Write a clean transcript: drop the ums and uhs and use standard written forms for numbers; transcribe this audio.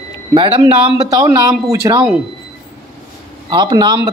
Madam नाम बताओ, नाम पूछ रहा हूँ, आप नाम।